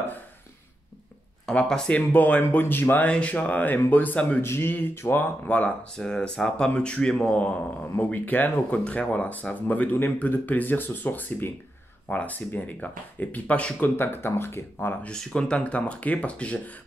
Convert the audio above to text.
On va passer un bon dimanche, un bon samedi, tu vois. Voilà, ça va pas me tuer mon week-end. Au contraire, voilà, ça, vous m'avez donné un peu de plaisir ce soir, c'est bien. Voilà, c'est bien, les gars. Et puis, pas, je suis content que tu as marqué. Voilà, je suis content que tu as marqué parce que